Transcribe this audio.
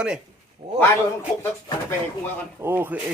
นี่ ว่าอยู่มันครบสักไปให้กูก่อน โอ้ คือ